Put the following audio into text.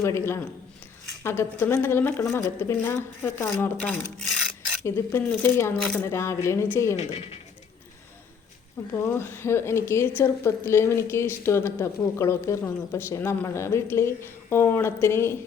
പരിപാടികളാണ്. അകത്തും എന്തെങ്കിലും വെക്കണം, അകത്ത് പിന്നെ വെക്കാമെന്നോർത്താണ്. ഇതിപ്പോൾ ഇന്ന് ചെയ്യാമെന്ന് ഓർത്താണ്, രാവിലെയാണ് ചെയ്യണത്. അപ്പോൾ എനിക്ക് ചെറുപ്പത്തിൽ എനിക്ക് ഇഷ്ടമാണ് കേട്ടോ പൂക്കളമൊക്കെ ഇടണമെന്ന്. പക്ഷേ നമ്മുടെ വീട്ടിൽ ഓണത്തിന്.